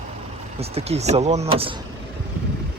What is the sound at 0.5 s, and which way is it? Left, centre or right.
Speech, right.